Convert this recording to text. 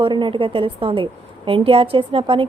కోరినట్టుగా తెలుస్తోంది. ఎన్టీఆర్ చేసిన పని.